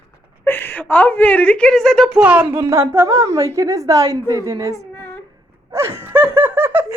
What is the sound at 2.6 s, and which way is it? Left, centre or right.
A woman's voice, right.